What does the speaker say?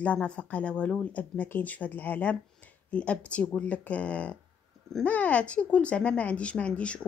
لا نفقه لا والو، الاب ما كاينش في هذا العالم. الاب تيقول لك ما تيقول زعما ما عنديش ما عنديش.